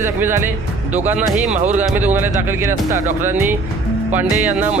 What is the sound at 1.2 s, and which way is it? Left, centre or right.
Speech, right.